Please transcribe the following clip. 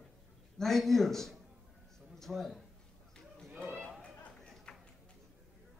9 years. So we'll try it.